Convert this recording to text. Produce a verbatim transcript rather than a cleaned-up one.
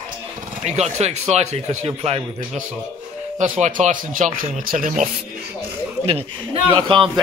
He got too excited because you were playing with him, that's all. That's why Tyson jumped in and tell him off. Didn't he? You got to calm down.